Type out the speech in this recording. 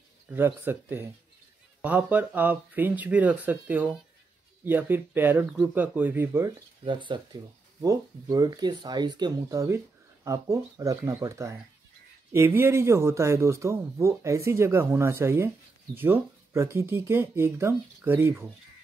रख सकते हैं। वहाँ पर आप फिंच भी रख सकते हो या फिर पैरट ग्रुप का कोई भी बर्ड रख सकते हो। वो बर्ड के साइज़ के मुताबिक आपको रखना पड़ता है। एवियरी जो होता है दोस्तों, वो ऐसी जगह होना चाहिए जो प्रकृति के एकदम करीब हो।